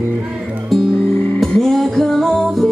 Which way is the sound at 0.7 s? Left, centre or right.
Centre.